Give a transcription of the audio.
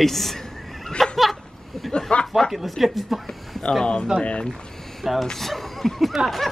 Fuck it, let's get this done. Oh man, that was.